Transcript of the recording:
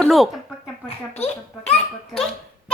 ลูก